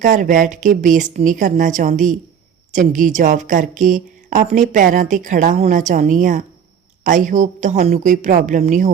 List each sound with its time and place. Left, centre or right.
0.0 s speech: right